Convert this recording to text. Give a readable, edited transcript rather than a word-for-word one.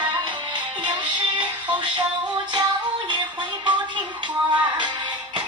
有时候手脚也会不听话。